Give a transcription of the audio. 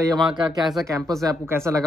ये वहाँ का कैसा कैंपस है, आपको कैसा लगा।